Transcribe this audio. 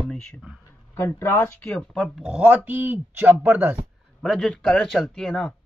Combination contrast के ऊपर बहुत ही जबरदस्त, मतलब जो कलर चलती है ना।